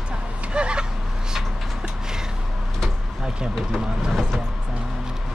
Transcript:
I can't be demonetized yet. So.